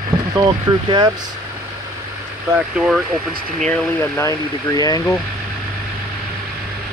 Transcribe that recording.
With all crew cabs, back door opens to nearly a 90-degree angle.